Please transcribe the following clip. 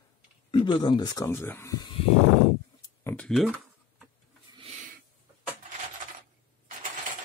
Übergang das Ganze. Und hier.